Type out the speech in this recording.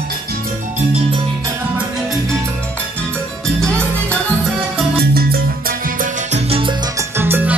En cada parte de mí. Es que yo no sé cómo.